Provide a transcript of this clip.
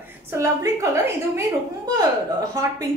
So lovely colour. இதுவுமே ரொம்ப hot pink.